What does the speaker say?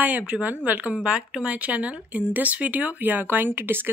Hi everyone, welcome back to my channel. In this video, we are going to discuss